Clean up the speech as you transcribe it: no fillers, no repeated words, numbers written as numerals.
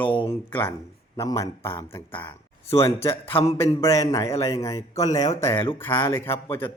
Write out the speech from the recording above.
รงกลั่นน้ำมันปาล์มต่างๆ ส่วนจะทำเป็นแบรนด์ไหนอะไรยังไง ก็แล้วแต่ลูกค้าเลยครับว่าจะ